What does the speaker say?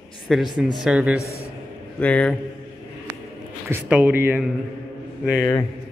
Citizen service there. Custodian there.